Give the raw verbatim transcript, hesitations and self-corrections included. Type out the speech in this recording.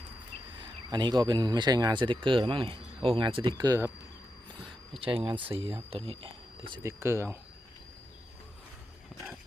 อันนี้ก็เป็นไม่ใช่งานสติกเกอร์หรอมั้งนี่โอ้งานสติกเกอร์ครับ ไม่ใช่งานสีนะครับตัวนี้ติดสติกเกอร์เอา